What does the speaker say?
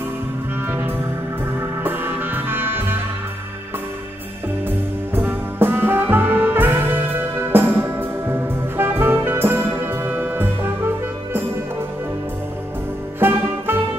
(no speech)